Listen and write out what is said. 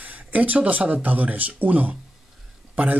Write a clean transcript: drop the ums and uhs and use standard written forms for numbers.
He hecho dos adaptadores, uno para el